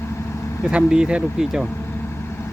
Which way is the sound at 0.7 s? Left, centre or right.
Centre.